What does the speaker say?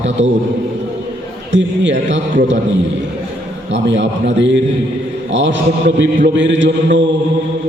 তেমনি একাগ্রতা নিয়ে আমি আপনাদের আসন্ন বিপ্লবের জন্য।